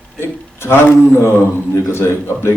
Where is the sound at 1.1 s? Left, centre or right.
Left.